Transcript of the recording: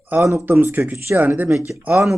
A noktamız kök 3. Yani demek ki A